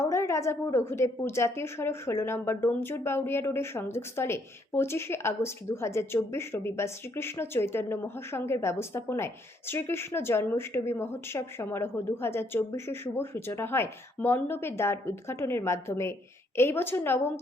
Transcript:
হাওড়ার রাজাপুর রঘুদেবপুর জাতীয় সড়ক 16 নম্বর ডোমজুড় বাউরিয়া রোডের সংযোগস্থলে 25শে আগস্ট 2024 রবিবার শ্রীকৃষ্ণ চৈতন্য মহাসংঘের ব্যবস্থাপনায় শ্রীকৃষ্ণ জন্মাষ্টমী মহোৎসব সমারোহ 2024-এর শুভ সূচনা হয় মণ্ডপের দ্বার উদ্ঘাটনের মাধ্যমে। এই বছর নবম।